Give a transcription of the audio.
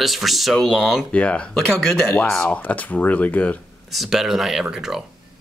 For so long. Yeah. Look how good that is. Wow, that's really good. This is better than I ever could draw.